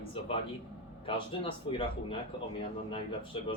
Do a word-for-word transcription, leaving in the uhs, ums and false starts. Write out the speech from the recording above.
Rywalizowali każdy na swój rachunek o miano najlepszego.